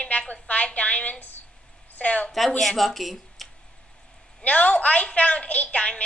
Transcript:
Back with 5 diamonds. So that was lucky. No, I found 8 diamonds.